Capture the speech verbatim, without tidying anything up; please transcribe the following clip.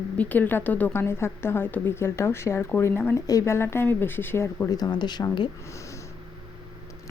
বিকেলটা তো দোকানে থাকতে হয়, তো বিকেলটাও শেয়ার করি না, মানে এই বেলাটাই আমি বেশি শেয়ার করি তোমাদের সঙ্গে।